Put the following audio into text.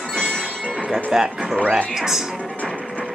Got that correct.